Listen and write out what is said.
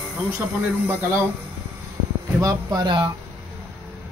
Vamos a poner un bacalao que va para